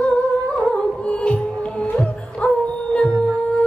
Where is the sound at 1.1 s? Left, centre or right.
Left.